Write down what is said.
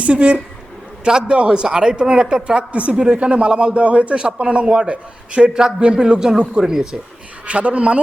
টিসিবির truck দেওয়া হয়েছে, 2.5 টনের একটা ট্রাক টিসিবির এখানে মালামাল দেওয়া হয়েছে 56 নং ওয়ার্ডে, সেই ট্রাক বিএনপির লোকজন লুট করে নিয়েছে। সাধারণ মানুষ।